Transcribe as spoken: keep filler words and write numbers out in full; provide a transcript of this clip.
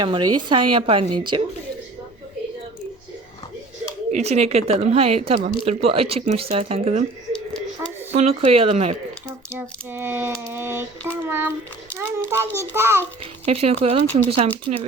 Orayı sen yap anneciğim. İçine katalım. Hayır, tamam. Dur, bu açıkmış zaten kızım. Bunu koyalım hep. Çok çok büyük. Tamam. Tamam, yeter yeter. Hepsini koyalım çünkü sen bütün evi